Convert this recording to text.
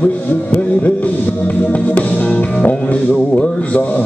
With you, baby. Only the words are.